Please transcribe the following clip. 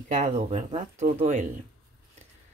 ¿Verdad? Todo el...